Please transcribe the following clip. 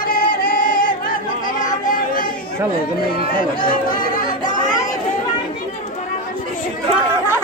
Salo, kami salo.